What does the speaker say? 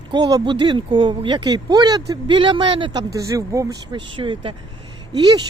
Коло будинку, який поряд біля мене, там, де жив бомж, ви чуєте. І